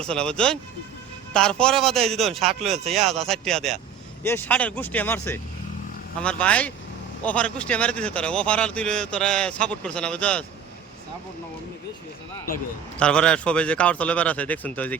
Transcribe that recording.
না বুঝছেন। তারপরে বাদে এই যে ধরুন শার্ট লয়েছে ইয়া যা 60 টাকা দেয়া, এই শার্টের গুষ্টি মারছে আমার ভাই, অফারের গুষ্টি মারি দিছে তোরা, অফার আর তুই তোরা সাপোর্ট করছে না বুঝছস। সাপোর্ট না, অমনি বেশি হয়েছে না লাগে। তারপরে সবাই যে কাউর তলে বেড়াচ্ছে দেখছেন তো, ওই যে।